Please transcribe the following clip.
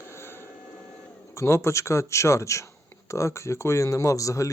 Кнопочка Charge, так, якої нема взагалі.